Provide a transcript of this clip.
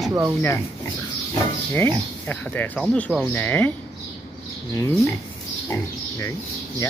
Wonen. Hè? Jij gaat ergens anders wonen, hè? Hm? Nee? Ja.